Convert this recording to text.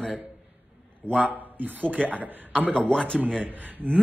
Wa il faut que an bɛ ka wagati min kɛ.